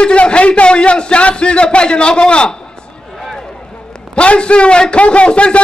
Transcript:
就像黑道一样挟持着派遣劳工啊！潘世伟口口声声。